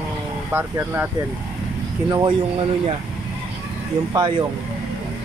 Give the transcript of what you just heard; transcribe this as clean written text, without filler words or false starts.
Barker natin. Kinuha yung ano niya, yung payong.